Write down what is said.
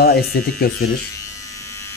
Daha estetik gösterir.